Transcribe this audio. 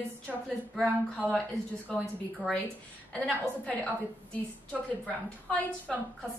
This chocolate brown color is just going to be great. And then I also paired it up with these chocolate brown tights from